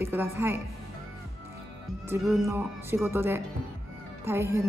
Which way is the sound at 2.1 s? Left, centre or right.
Centre.